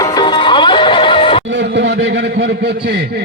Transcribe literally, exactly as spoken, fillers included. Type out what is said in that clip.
আমাদের লোক তোমাদের এখানে খরচ করছে।